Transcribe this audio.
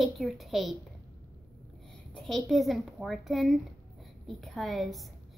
Take your tape. Tape is important because